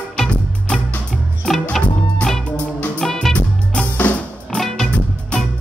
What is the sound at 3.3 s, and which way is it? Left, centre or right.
Music, left.